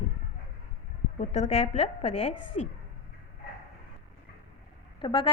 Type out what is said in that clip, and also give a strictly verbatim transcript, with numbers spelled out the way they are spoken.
उत्तर काय आपलं? पर्याय सी. तर बघा.